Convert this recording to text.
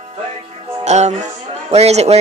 Where is it? Where